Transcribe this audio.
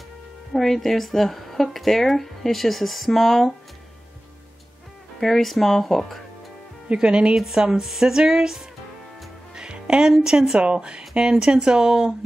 All right, there's the hook there. It's just a small, very small hook. You're going to need some scissors and tinsel. And tinsel,